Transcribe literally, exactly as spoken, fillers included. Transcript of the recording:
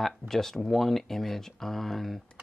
Just one image on.